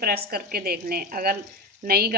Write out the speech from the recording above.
Press करके देख लें, अगर नहीं।